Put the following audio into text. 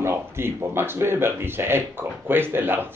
Tipo Max Weber dice: ecco, questa è la